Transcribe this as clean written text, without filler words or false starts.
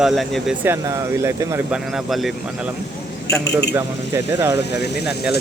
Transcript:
అని చెప్పేసి అన్న వీళ్ళైతే మరి బనగానపల్లి మండలం టంగుటూరు గ్రామం నుంచి అయితే రావడం జరిగింది, నంద్యాల.